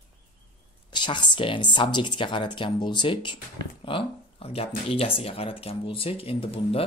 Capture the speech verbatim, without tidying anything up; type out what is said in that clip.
Shaxsga, ya'ni subjektga qaratgan bo'lsak, gapni egasiga qaratgan bo'lsak, endi bunda.